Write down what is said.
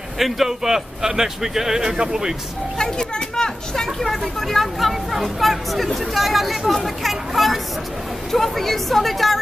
In Dover next week, in a couple of weeks. Thank you very much. Thank you, everybody. I've come from Folkestone today. I live on the Kent coast to offer you solidarity.